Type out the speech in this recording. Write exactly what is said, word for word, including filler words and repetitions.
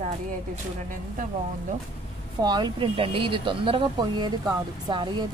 శారీ అయితే చూడండి ఎంత బాగుందో, ఫాయిల్ ప్రింట్ అండి. ఇది తొందరగా పోయేది కాదు శారీ అయితే.